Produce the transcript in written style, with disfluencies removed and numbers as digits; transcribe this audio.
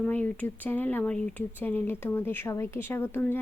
My YouTube channel. আমার YouTube চ্যানেলে তোমাদের সবাইকে স্বাগতম।